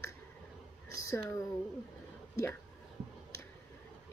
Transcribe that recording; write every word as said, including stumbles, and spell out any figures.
So, yeah.